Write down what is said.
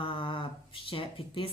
Ще підписуйтесь.